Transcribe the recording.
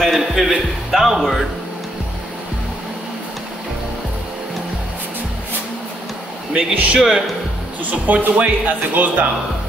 Ahead and pivot downward, making sure to support the weight as it goes down.